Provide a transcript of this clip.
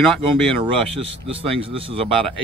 You're not going to be in a rush. This is about an